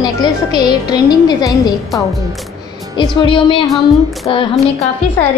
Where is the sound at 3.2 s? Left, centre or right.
Centre.